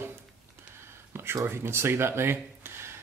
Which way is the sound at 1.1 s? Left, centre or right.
Right.